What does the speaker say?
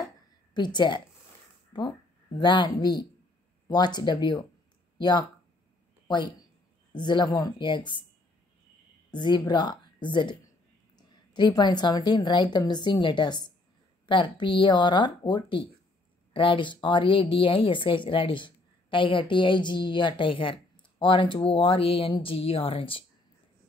Picture. இப்போ van V, watch W, yak Y, xylophone X, zebra Z. 3.17 Write the missing letters. Parrot PARROT, radish RADISH radish, tiger TIGER tiger, orange ORANGE orange.